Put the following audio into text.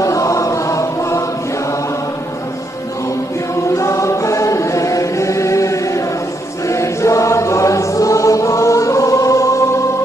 La cappa bianca, non più la pelle nera, sfregiata al suo colore.